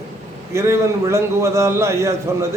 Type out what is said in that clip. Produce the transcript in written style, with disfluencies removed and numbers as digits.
இறைவன் விளங்குவதால் ஐயா சொன்னது.